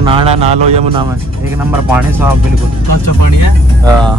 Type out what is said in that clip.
नहाना नहा लो यमुना में, एक नंबर पानी साफ बिल्कुल। अच्छा पानी है। हाँ।